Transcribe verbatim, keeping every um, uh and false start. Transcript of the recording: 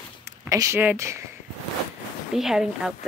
I should be heading out.